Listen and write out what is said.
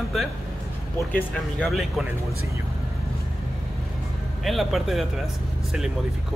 Porque es amigable con el bolsillo. En la parte de atrás se le modificó.